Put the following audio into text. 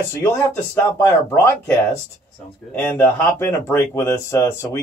So you'll have to stop by our broadcast. Sounds good. And hop in a break with us so we